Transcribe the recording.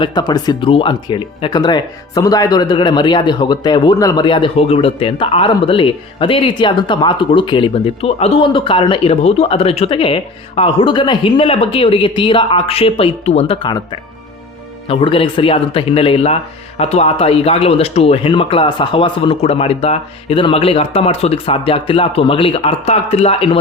ವ್ಯಕ್ತಪಡಿಸಿದ್ರು ಅಂತ ಹೇಳಿ. ಯಾಕಂದ್ರೆ ಸಮುದಾಯದವರ ಎದುರುಗಡೆ ಮರ್ಯಾದೆ ಹೋಗುತ್ತೆ, ಊರಿನಲ್ಲಿ ಮರ್ಯಾದೆ ಹೋಗಿಬಿಡುತ್ತೆ ಅಂತ ಆರಂಭದಲ್ಲಿ ಅದೇ ರೀತಿಯಾದಂಥ ಮಾತುಗಳು ಕೇಳಿ ಬಂದಿತ್ತು. ಅದು ಒಂದು ಕಾರಣ ಇರಬಹುದು. ಅದರ ಜೊತೆಗೆ ಆ ಹುಡುಗನ ಹಿನ್ನೆಲೆ ಬಗ್ಗೆ ಇವರಿಗೆ ತೀರಾ ಆಕ್ಷೇಪ ಇತ್ತು ಅಂತ ಕಾಣುತ್ತೆ. ಆ ಹುಡುಗನಿಗೆ ಸರಿಯಾದಂಥ ಹಿನ್ನೆಲೆ ಇಲ್ಲ, ಅಥವಾ ಆತ ಈಗಾಗಲೇ ಒಂದಷ್ಟು ಹೆಣ್ಮಕ್ಳ ಸಹವಾಸವನ್ನು ಕೂಡ ಮಾಡಿದ್ದ, ಇದನ್ನು ಮಗಳಿಗೆ ಅರ್ಥ ಮಾಡಿಸೋದಕ್ಕೆ ಸಾಧ್ಯ ಆಗ್ತಿಲ್ಲ ಅಥವಾ ಮಗಳಿಗೆ ಅರ್ಥ ಆಗ್ತಿಲ್ಲ ಎನ್ನುವ.